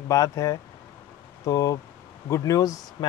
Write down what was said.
बात है। तो गुड न्यूज़ मैं।